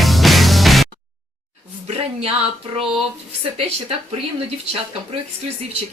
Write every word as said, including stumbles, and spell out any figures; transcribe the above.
Вбрання, про все те, що так приємно дівчаткам, про ексклюзивчики.